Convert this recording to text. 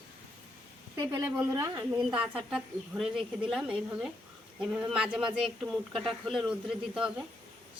দেখতে পেলে বন্ধুরা, আমি কিন্তু আচারটা ভরে রেখে দিলাম এইভাবে। এইভাবে মাঝে মাঝে একটু মুটকাটা খুলে রোদ্রে দিতে হবে।